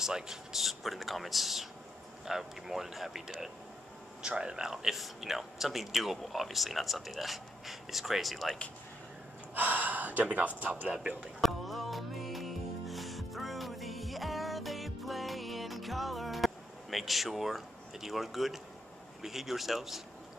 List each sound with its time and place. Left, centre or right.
0.0 s speech: centre
4.2 s speech: centre
9.6 s gasp: right
10.6 s speech: right
11.4 s music: centre
19.2 s speech: centre